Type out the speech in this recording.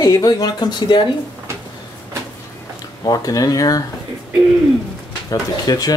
Hey Ava, you want to come see Daddy? Walking in here, got the kitchen.